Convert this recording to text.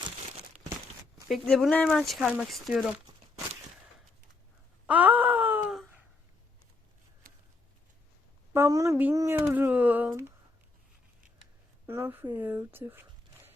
Bekle, bunu hemen çıkarmak istiyorum. Aa! Ben bunu bilmiyorum. No.